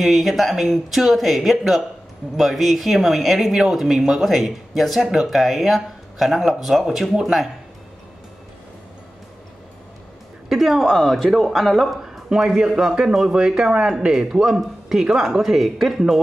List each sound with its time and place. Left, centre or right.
0.0 s speech: centre
10.5 s speech: centre
12.0 s a sound: centre
12.5 s speech: centre